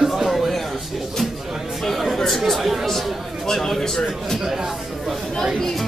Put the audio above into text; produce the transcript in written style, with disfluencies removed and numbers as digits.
Oh yeah.